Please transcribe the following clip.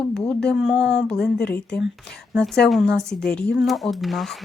Будемо блендерити. На це у нас іде рівно 1 хвилина.